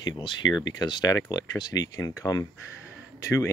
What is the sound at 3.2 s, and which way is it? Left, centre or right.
Speech, left.